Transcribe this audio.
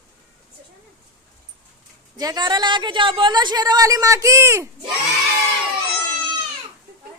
जयकारा लगा के जाओ, बोलो शेरों वाली माँ की।